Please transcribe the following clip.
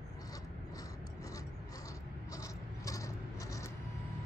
(no speech)